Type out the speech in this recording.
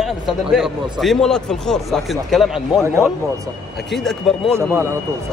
نعم، استاد البيت. في مولات في الخور، لكن نتكلم عن مول. مول صح. أكيد أكبر مول شمال على طول. صح.